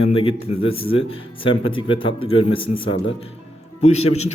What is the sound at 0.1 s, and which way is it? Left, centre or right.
Speech, left.